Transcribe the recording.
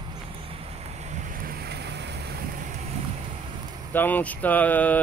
Потому что